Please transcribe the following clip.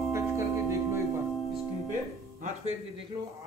Touch करके देख लो एक बार, स्किन पे हाथ फेर के देख लो।